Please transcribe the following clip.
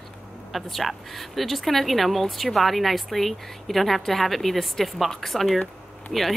of the strap. But it just kind of, you know, molds to your body nicely. You don't have to have it be this stiff box on your, you know,